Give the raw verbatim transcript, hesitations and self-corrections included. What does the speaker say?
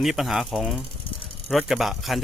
นี่ปัญหาของ รถกระบะคัน